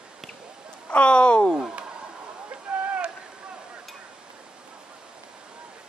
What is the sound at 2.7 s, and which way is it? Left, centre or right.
Rowboat, right.